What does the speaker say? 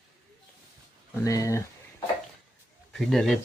અને ફીડર.